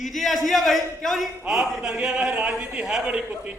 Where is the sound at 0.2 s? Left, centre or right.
Centre.